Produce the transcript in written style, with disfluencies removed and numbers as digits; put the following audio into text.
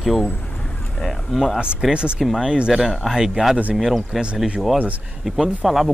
Que as crenças que mais eram arraigadas em mim eram crenças religiosas, e quando falava